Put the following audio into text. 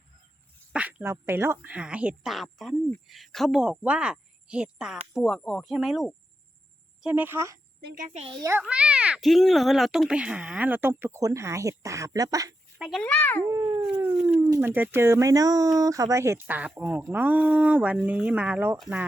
ปะเราไปเลาะหาเห็ดตาบกัน เขาบอกว่าเห็ดตาบปวกออกใช่ไหมลูก ใช่ไหมคะ เป็นกระแสเยอะมาก จริงเหรอเราต้องไปหา เราต้องไปค้นหาเห็ดตาบแล้วปะ ไปกันเลย มันจะเจอไหมเนาะเขาว่าเห็ดตาบออกเนาะวันนี้มาเลาะนา